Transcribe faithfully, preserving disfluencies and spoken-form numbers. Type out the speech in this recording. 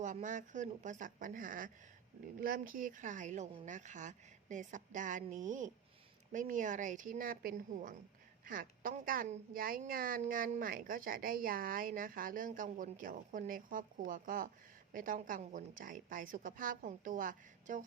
มากขึ้นอุปสรรคปัญหาเริ่มคลี่คลายลงนะคะ ในสัปดาห์นี้ ไม่มีอะไรที่น่าเป็นห่วง หากต้องการย้ายงานงานใหม่ก็จะได้ย้ายนะคะ เรื่องกังวลเกี่ยวกับคนในครอบครัวก็ไม่ต้องกังวลใจไปสุขภาพของตัวเจ้า